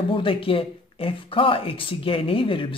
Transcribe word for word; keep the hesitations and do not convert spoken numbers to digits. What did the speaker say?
Buradaki F K eksi G neyi verir bize?